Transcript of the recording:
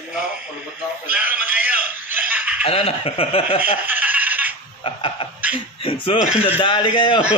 Ano na? So, nadali kayo.